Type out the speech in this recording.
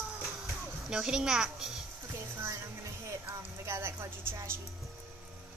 No hitting match. Okay, fine. I'm gonna hit the guy that called you trashy.